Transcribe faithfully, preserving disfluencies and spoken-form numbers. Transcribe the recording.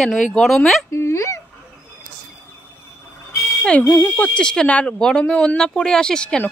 কেন এই গরমে? এই হু হু করছিস কেন? আর গরমে ওড়না পরে আসিস কেন?